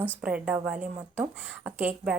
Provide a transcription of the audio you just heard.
Spread అవ్వాలి మొత్తం ఆ కేక్ బ్యాటర్.